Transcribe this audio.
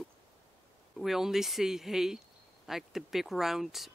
We only see hay, like the big round